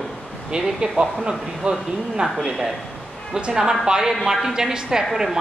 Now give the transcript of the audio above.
এদেরকে কখনো গৃহহীন না করে দেয়। বলছেন আমার পায়ের মাটি জানিস তো একেবারে।